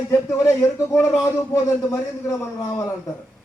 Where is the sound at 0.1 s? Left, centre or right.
Left.